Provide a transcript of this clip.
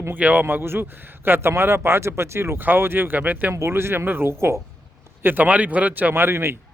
હું કહેવા માગું છું કે તમારા 5-25 લુખાઓ જે ગમે તેમ બોલે છે એમને રોકો, એ તમારી ફરજ છે, અમારી નહીં.